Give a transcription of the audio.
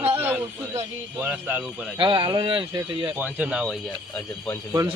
ઓછું કરી. બોનસ ચાલુ પડે. હા, હાલો ને શેઠ યાર. 500 ના હોય યાર, હજાર 500.